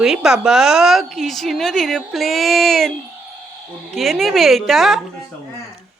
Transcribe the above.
ওই বাবা, কি সুন্দর এরোপ্লেন! কে নেবে এটা?